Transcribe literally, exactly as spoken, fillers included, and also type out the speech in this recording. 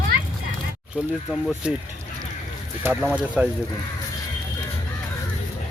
চল্লিশ নম্বর সিট, কাতলা মাছের সাইজ দেখুন।